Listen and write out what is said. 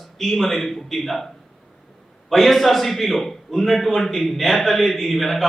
Team అనేది పుట్టిందా? వైఎస్ఆర్సీపీలో ఉన్నటువంటి నేతలే దీని వెనకాల.